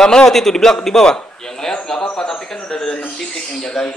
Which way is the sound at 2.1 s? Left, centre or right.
Centre.